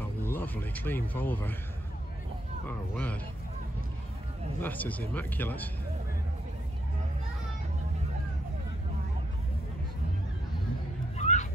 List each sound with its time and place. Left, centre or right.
0.3 s speech: centre
2.6 s speech: centre
4.6 s speech: centre
11.1 s hubbub: left